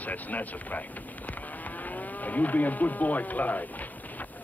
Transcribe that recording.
Sets, and that's a fact. And you be a good boy, Clyde.